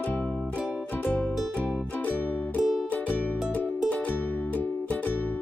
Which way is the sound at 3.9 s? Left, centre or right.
Left.